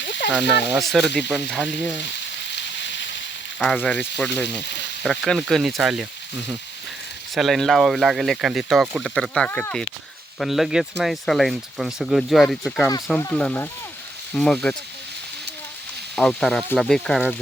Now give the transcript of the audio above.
आणि सर्दी पण झाली आहे, आजारीच पडलोय मी जरा, कणकणीच आल्या. सलाईन लावावी लागेल एखादी, तेव्हा कुठं तर ताकद येईल. पण लगेच नाही सलाईनचं, पण सगळं ज्वारीचं काम संपलं ना मगच. अवतार आपला बेकार.